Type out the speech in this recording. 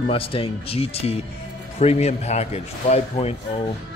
Mustang GT Premium Package 5.0.